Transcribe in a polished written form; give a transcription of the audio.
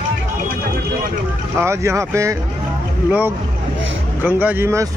आज यहाँ पे लोग गंगा जी में।